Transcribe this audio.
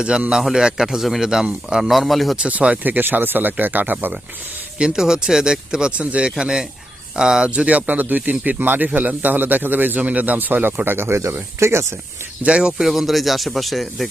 যান, না হলে এক কাঠা জমির দাম নর্মালি হচ্ছে 6 থেকে 6.5 লাখ টাকা কাঠা পাবেন। কিন্তু হচ্ছে দেখতে পাচ্ছেন যে এখানে যদি আপনারা 2-3 ফিট মাটি ফেলেন তাহলে দেখা যাবে এই জমিনের দাম 6 লক্ষ টাকা হয়ে যাবে। ঠিক আছে, যাই হোক প্রিয় বন্ধুরা, এই যে আশেপাশে।